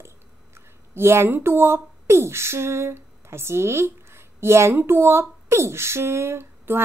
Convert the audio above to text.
言多必失。 다시, 言多必失。